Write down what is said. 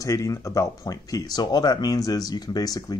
Rotating about point P. So all that means is you can basically